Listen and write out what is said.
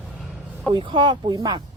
ปุ๋ยคอกปุ๋ยหมัก